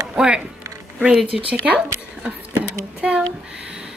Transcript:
We're ready to check out of the hotel.